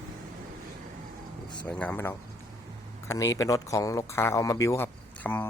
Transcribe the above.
สวยงามพี่น้อง คันนี้เป็นรถของลูกค้าเอามาบิ้วครับทำ